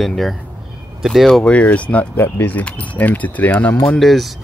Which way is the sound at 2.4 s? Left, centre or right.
Centre.